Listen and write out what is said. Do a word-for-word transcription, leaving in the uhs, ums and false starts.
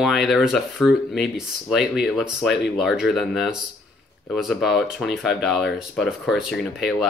Why there was a fruit maybe slightly, it looks slightly larger than this. It was about twenty-five dollars, but of course you're gonna pay less.